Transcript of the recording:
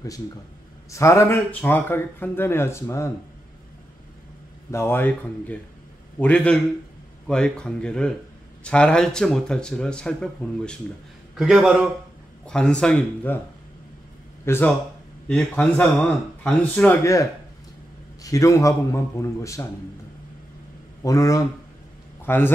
것인가? 사람을 정확하게 판단해야지만 나와의 관계, 우리들과의 관계를 잘 할지 못할지를 살펴보는 것입니다. 그게 바로 관상입니다. 그래서 이 관상은 단순하게 기룡화복만 보는 것이 아닙니다. 오늘은 관상.